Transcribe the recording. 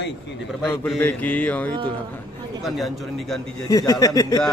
Diperbaiki. Oh, perbaiki, oh itulah. Bukan dihancurin diganti jadi jalan, enggak.